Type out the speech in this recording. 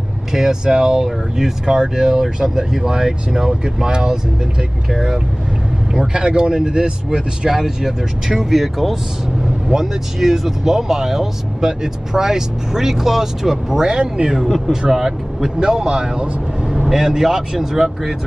KSL or used car deal or something that he likes, you know, with good miles and been taken care of. And we're kind of going into this with a strategy of there's two vehicles, one that's used with low miles, but it's priced pretty close to a brand new truck with no miles, and the options or upgrades